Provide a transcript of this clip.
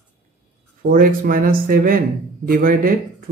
4x minus 7 divided.